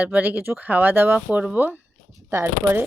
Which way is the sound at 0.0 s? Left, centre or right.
Right.